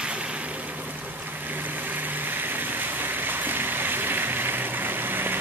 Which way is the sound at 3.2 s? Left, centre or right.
Right.